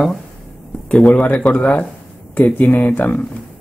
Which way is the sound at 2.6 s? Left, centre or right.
Left.